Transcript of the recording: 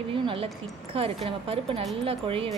நல்லா திக்காக இருக்குது. நம்ம பருப்பு நல்லா குழைய.